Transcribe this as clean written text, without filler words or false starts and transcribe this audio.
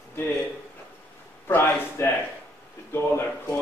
The price tag, the dollar.